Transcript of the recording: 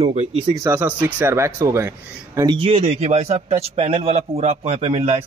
हो गई, इसी के साथ साथ 6 एयरबैग्स हो गए। एंड ये देखिए भाई साहब टच पैनल वाला पूरा आपको यहाँ पे मिल रहा है।